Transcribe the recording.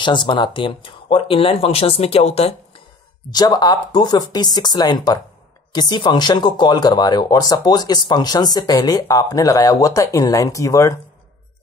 बनाते हैं। और इनलाइन फंक्शंस में क्या होता है, जब आप 256 लाइन पर किसी फंक्शन को कॉल करवा रहे हो और सपोज इस फंक्शन से पहले आपने लगाया हुआ था इनलाइन कीवर्ड।